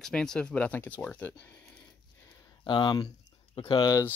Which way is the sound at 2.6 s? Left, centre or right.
Left.